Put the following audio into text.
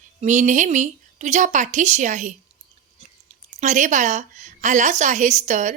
मी नेहमी तुझ्या पाठीशी आहे. अरे बाळा, आलाच आहेस तर.